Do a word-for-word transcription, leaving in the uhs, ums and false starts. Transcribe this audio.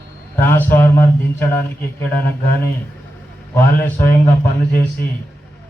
Transformer దించడానికి, ఎక్కడానికి కానీ వాళ్ళే స్వయంగా పనులు చేసి.